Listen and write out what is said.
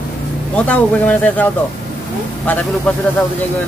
Mau tahu bagaimana saya salto? Pak, tapi lupa sudah saltonya gimana.